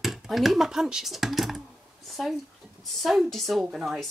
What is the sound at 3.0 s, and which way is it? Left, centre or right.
Speech, centre.